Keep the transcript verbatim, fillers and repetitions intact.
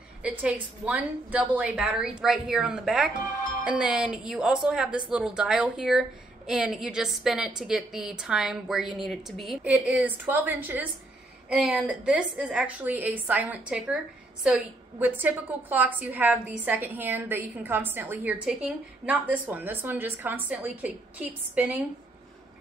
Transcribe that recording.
It takes one double A battery right here on the back, and then you also have this little dial here, and you just spin it to get the time where you need it to be. It is twelve inches, and this is actually a silent ticker. So with typical clocks, you have the second hand that you can constantly hear ticking. Not this one. This one just constantly keeps spinning.